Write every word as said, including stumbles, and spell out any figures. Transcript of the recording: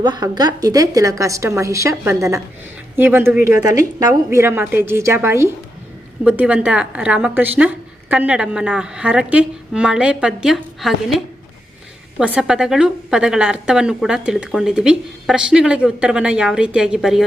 ಹಗ್ಗ ಇದೇ ತಿಲಕಾಷ್ಟ ಮಹಿಷ ಬಂಧನ. ಈ ಒಂದು ವಿಡಿಯೋದಲ್ಲಿ ನಾವು ವೀರಮಾತೆ ಜೀಜಾಬಾಯಿ, ಬುದ್ಧಿವಂತ ರಾಮಕೃಷ್ಣ, ಕನ್ನಡಮ್ಮನ ಹರಕೆ, ಮಳೆ ಪದ್ಯ, ಹಾಗೆಯೇ ಹೊಸ ಪದಗಳು, ಪದಗಳ ಅರ್ಥವನ್ನು ಕೂಡ ತಿಳಿದುಕೊಂಡಿದ್ದೀವಿ. ಪ್ರಶ್ನೆಗಳಿಗೆ ಉತ್ತರವನ್ನು ಯಾವ ರೀತಿಯಾಗಿ ಬರೆಯೋದು.